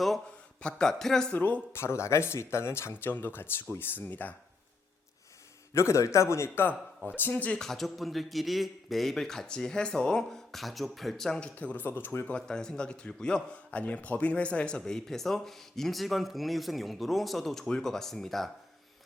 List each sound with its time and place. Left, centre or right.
0.6 s a man's voice: centre
1.3 s speech: left
1.7 s speech: left
5.7 s speech: left
7.1 s speech: left
7.6 s speech: centre
11.5 s speech: left
12.2 s a man's voice: centre